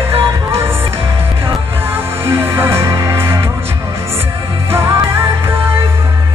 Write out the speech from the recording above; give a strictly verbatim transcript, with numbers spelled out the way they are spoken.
多本事，求不緣分，我才實化一堆。